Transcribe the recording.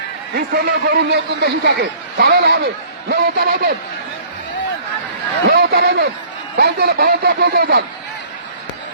পিছনে গরুর লোকজন বেশি থাকে, ঝামেলা হবে। লোক চালাবেন, লোক চালাবেন, ভলেন্টিয়ার পেয়ে যান।